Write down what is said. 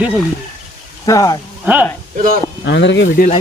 হ্যাঁ। আমাদেরকে ভিডিও।